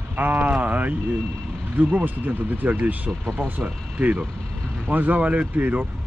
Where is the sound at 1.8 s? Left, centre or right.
Right.